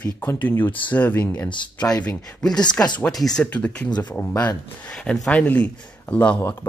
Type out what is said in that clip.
He continued serving and striving. We'll discuss what he said to the kings of Oman. And finally, Allahu Akbar.